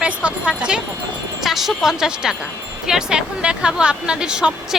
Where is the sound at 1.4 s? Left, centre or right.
Centre.